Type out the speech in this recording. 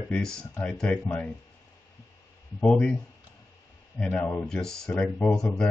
Is I take my body and I will just select both of them.